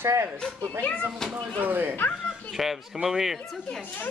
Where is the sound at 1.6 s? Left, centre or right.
Right.